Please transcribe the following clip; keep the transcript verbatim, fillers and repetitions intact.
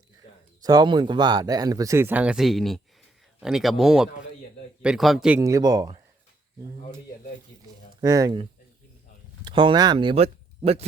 สองหมื่นกว่าบาทได้อันนี้ไปซื้อสังกะสีนี่ อันนี้กับบ่ฮู้ว่า เอาละเอียดเลย เป็นความจริงหรือบ่ เอาละเอียดเลยคลิปนี้ฮะ เออห้องน้ำนี่เบิดเบิด